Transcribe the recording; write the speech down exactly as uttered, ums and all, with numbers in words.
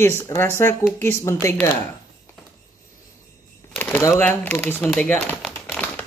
Rasa cookies mentega. Kita tahu kan cookies mentega?